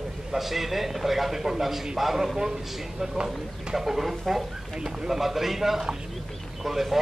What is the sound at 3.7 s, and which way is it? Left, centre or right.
Speech, centre.